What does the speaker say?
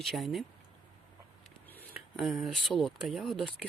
Звичайний. Солодка ягода з.